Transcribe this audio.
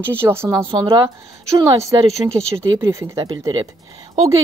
iclasından sonra jurnalistlər üçün keçirdiyi brifinqdə bildirib. O qeyd